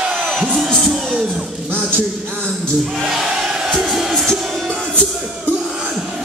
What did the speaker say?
This one is called Magic and. This one is called Magic and.